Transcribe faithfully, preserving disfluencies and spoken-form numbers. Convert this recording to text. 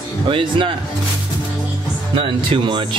I mean, it's not nothing too much.